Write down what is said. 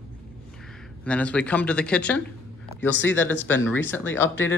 And then as we come to the kitchen, you'll see that it's been recently updated.